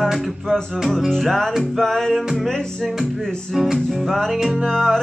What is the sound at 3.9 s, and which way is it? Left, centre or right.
Music, centre.